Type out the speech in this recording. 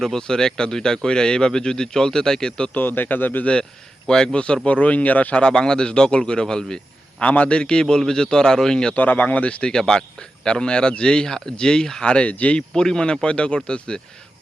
বছর একটা দুইটা কইরা এইভাবে যদি চলতে থাকে তো তো দেখা যাবে যে কয়েক বছর পর রোহিঙ্গারা সারা বাংলাদেশ দখল করে ফেলবে। আমাদেরকেই বলবে যে তোরা রোহিঙ্গা, তোরা বাংলাদেশ থেকে বাক। কারণ এরা যেই হারে যেই পরিমাণে পয়দা করতেছে।